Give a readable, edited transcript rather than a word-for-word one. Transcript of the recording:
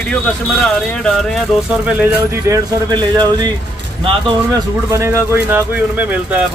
Video customer आ रहे हैं, डाल रहे हैं 200 रुपये ले जाओ जी, 150 रुपये ले जाओ जी, ना तो उनमें सूट बनेगा कोई, ना कोई उनमें मिलता है।